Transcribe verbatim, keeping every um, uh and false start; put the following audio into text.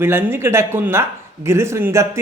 വിളഞ്ഞു കിടക്കുന്ന ഗിരിശൃംഗത്തിന്.